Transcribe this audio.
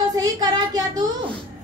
तो सही करा क्या तू?